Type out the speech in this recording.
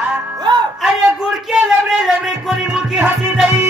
ଆରେ ଗୁଡ଼କେ ଲେବଡ଼େ ଲେବଡ଼େ କରି ମୁଲକି ହସି ଦେଇ।